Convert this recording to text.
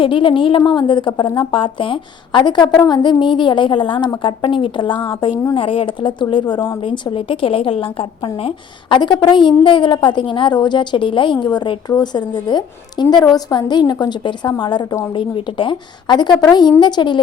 செடியில் நீளமாக வந்ததுக்கப்புறம் தான் பார்த்தேன். அதுக்கப்புறம் வந்து மீதி இலைகளெல்லாம் நம்ம கட் பண்ணி விட்டுறலாம், அப்போ இன்னும் நிறைய இடத்துல துளிர் வரும் அப்படின்னு சொல்லிட்டு கிளைகள்லாம் கட் பண்ணேன். அதுக்கப்புறம் இந்த இதில் பார்த்தீங்கன்னா ரோஜா செடியில் இங்கே ஒரு ரெட் ரோஸ் இருந்தது. இந்த ரோஸ் வந்து இன்னும் கொஞ்சம் பெருசாக மலரட்டும் அப்படின்னு விட்டுட்டேன். அதுக்கப்புறம் இந்த செடியில்